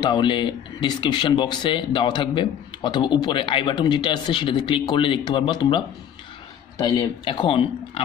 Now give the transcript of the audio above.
তাহলে ডিসক্রিপশন বক্সে দেওয়া থাকবে, অথবা উপরে I button যেটা আছে সেটাতে ক্লিক করলে দেখতে পারবা তোমরা। তাইলে এখন।